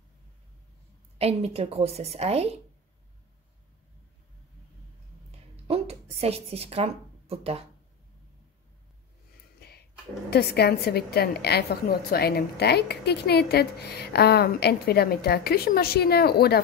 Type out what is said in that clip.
Ein mittelgroßes Ei und 60 Gramm Butter. Das Ganze wird dann einfach nur zu einem Teig geknetet, entweder mit der Küchenmaschine oder